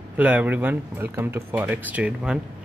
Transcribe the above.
Hello everyone, welcome to Forex Trade One.